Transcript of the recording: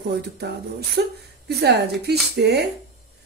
Koyduk daha doğrusu. Güzelce pişti.